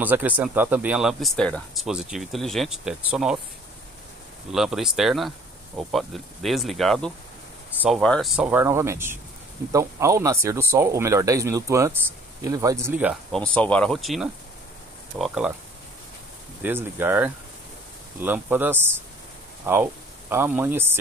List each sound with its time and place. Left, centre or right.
0.0 s speech: centre
4.5 s speech: centre
16.6 s speech: centre